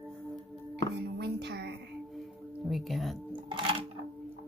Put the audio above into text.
And then winter. We got.